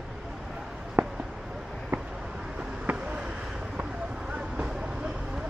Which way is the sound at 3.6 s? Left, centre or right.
Right.